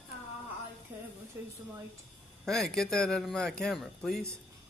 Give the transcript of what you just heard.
I came to mate. Hey, get that out of my camera, please.